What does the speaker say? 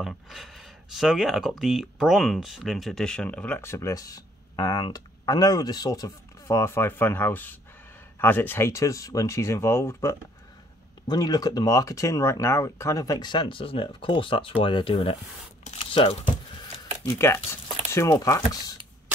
So yeah, I got the bronze limited edition of Alexa Bliss, and I know this sort of Firefly Funhouse has its haters when she's involved, but when you look at the marketing right now, it kind of makes sense, doesn't it? Of course that's why they're doing it. So you get two more packs.